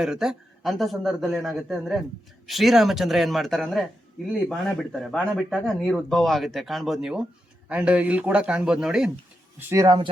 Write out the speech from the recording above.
ಇರುತ್ತೆ. ಅಂತ ಸಂದರ್ಭದಲ್ಲಿ ಏನಾಗುತ್ತೆ ಅಂದ್ರೆ, ಶ್ರೀರಾಮಚಂದ್ರ ಏನ್ ಮಾಡ್ತಾರೆ ಅಂದ್ರೆ ಇಲ್ಲಿ ಬಾಣ ಬಿಡ್ತಾರೆ. ಬಾಣ ಬಿಟ್ಟಾಗ ನೀರು ಉದ್ಭವ ಆಗುತ್ತೆ, ಕಾಣ್ಬೋದು ನೀವು. ಅಂಡ್ ಇಲ್ಲಿ ಕೂಡ ಕಾಣ್ಬೋದು ನೋಡಿ, ಶ್ರೀರಾಮಚಂದ್ರ.